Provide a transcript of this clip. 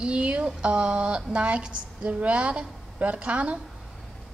You like the red color?